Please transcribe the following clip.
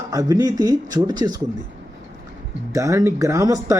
అవినీతి చోటు చేసుకుంది. దానిని గ్రామస్థాయి.